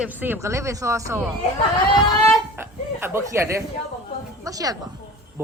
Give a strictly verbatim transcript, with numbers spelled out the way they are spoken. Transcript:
เสพๆก็เลยไปซอซอ อ่ะบ่เครียดเด้ บ่เครียดบ่